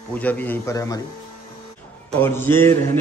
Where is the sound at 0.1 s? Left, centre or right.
Centre.